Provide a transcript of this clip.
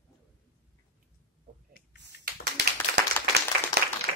Okay.